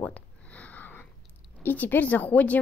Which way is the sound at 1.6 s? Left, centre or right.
Left.